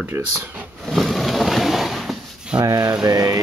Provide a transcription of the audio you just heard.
Gorgeous. I have a